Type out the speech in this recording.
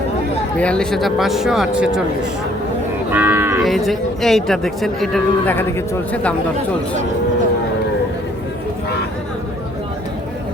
42,500 আর 46। এই যে এইটা দেখছেন, এটা কিন্তু দেখা দেখি চলছে, দাম দর চলছে।